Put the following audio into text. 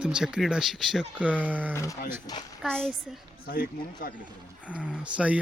तुमच्या क्रीडा शिक्षक काळे सर. सहाय्यक म्हणून काकडे सर. सहाय्यक.